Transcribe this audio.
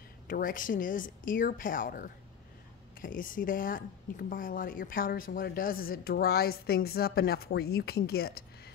Direction is ear powder. Okay, you see that? You can buy a lot of ear powders, and what it does is it dries things up enough where you can get